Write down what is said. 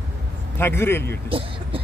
Təqdir eləyirdi.